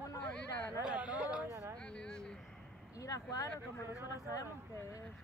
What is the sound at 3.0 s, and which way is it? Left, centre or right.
Speech, left.